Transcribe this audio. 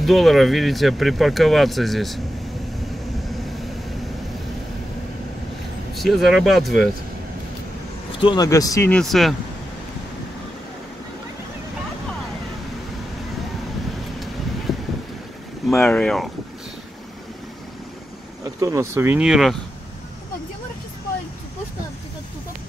Долларов, видите, припарковаться здесь. Все зарабатывают. Кто на гостинице. Marriott. А кто на сувенирах. Папа, где мы спать? Тут.